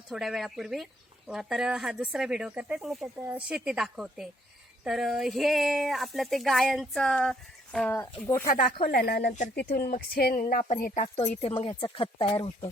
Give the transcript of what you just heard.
थोड्या वेळापूर्वी. तर हा दुसरा व्हिडिओ करते, मी त्याचं शेती दाखवते. तर हे आपलं ते गायांचं गोठा दाखवला ना, नंतर तिथून मग शेण आपण हे टाकतो इथे, मग ह्याचं खत तयार होतं.